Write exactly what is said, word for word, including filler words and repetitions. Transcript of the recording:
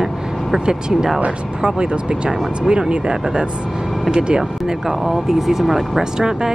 For fifteen dollars. Probably those big giant ones. We don't need that, but that's a good deal. And they've got all these. These are more like restaurant bags.